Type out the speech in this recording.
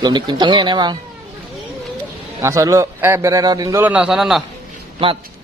Belum dikencengin emang. Ngaso dulu, bererodin dulu nah sana nah. Mat.